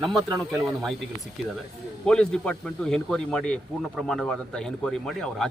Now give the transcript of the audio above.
ನಮ್ಮ ಹತ್ರನೂ ಕೆಲವೊಂದು ಮಾಹಿತಿಗಳು ಸಿಕ್ಕಿದ್ದಾವೆ. Police department enquiry ಮಾಡಿ, ಪೂರ್ಣ ಪ್ರಮಾಣವಾದಂಥ ಎನ್ಕ್ವೈರಿ ಮಾಡಿ ಅವ್ರು.